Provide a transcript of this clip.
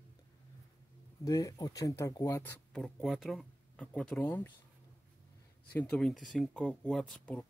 De 80 watts por 4 a 4 ohms, 125 watts por